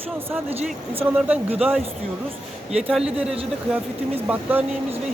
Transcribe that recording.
Şu an sadece insanlardan gıda istiyoruz. Yeterli derecede kıyafetimiz, battaniyemiz ve